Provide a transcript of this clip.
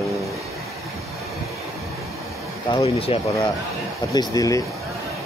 Kahoy ni siya para at least dili.